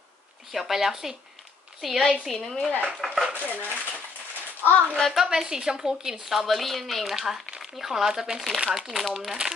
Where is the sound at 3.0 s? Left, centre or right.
Centre.